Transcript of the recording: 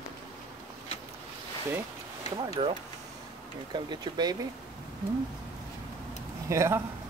See? Come on, girl. You come get your baby? Hmm? Yeah.